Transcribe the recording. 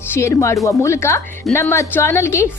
Share ಮಾಡುವ ಮೂಲಕ ನಮ್ಮ ಚಾನೆಲ್ಗೆ.